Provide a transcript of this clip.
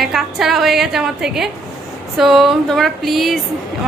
কাজ ছাড়া হয়ে গেছে আমার থেকে। সো তোমরা প্লিজ।